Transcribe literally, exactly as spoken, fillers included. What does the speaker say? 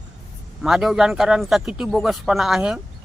महादेव जानकरांचा किती बोगसपणा आहे.